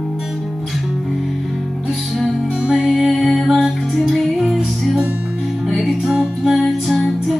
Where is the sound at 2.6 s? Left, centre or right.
Right.